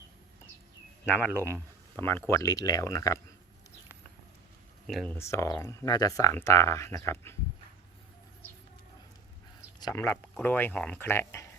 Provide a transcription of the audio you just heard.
น้ำอัดลมประมาณขวดลิตรแล้วนะครับ 1 2น่าจะ3ตานะครับ สำหรับกล้วยหอมแคระ